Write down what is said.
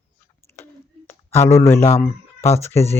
আলু লইলাম 5 কেজি।